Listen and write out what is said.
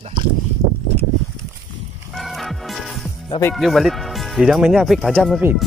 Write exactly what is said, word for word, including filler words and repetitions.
Dah, Fik, dia balik. Dia jangan mainnya, Fik, tajam, Fik.